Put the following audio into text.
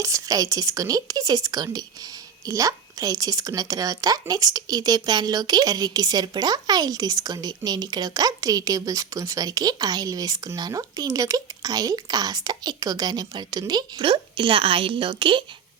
Fry చేసుకుని తీసేసుకోండి. ఇలా ఫ్రై చేసుకున్న తర్వాత నెక్స్ట్ ఇదే ప్యాన్లోకి కర్రీకి సరిపడా ఆయిల్ తీసుకోండి. నేను ఇక్కడ ఒక 3 టేబుల్ స్పూన్స్ వరకు ఆయిల్ వేసుకున్నాను. దీనిలోకి ఆయిల్ కాస్త ఎక్కువగానే పడుతుంది. ఇప్పుడు ఇలా ఆయిల్లోకి